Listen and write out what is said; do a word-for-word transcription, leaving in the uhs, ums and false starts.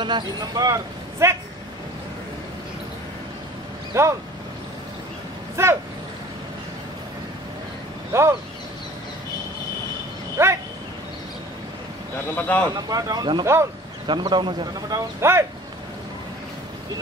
तीन number. Six. Down. Seven. Down. Right. चार number down. Number down. Down. चार number down हो। चार number down. Right.